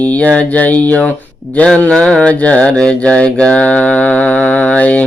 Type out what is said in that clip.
যাইও জানাজার জায়গায়।